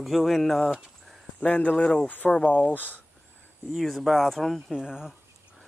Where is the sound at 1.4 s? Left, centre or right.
Left.